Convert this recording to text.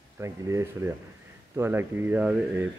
Tranquilidad y soledad. Toda la actividad.